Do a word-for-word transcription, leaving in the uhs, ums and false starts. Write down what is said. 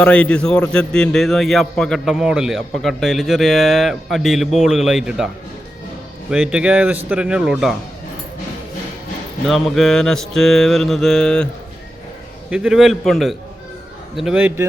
Varieties കുറച്ച് എത്തിയിട്ടുണ്ട്. ഇത് നോക്കി, അപ്പക്കട്ട മോഡൽ. അപ്പക്കട്ടയിൽ ചെറിയ അടിയിൽ ബോളുകളായിട്ടാ. വെയിറ്റൊക്കെ ഏകദേശം ഇത്ര തന്നെ ഉള്ളൂ കേട്ടോ. ഇത് നമുക്ക് നെക്സ്റ്റ് വരുന്നത്, ഇതൊരു വലിപ്പമുണ്ട്. ഇതിന്റെ വെയിറ്റ്.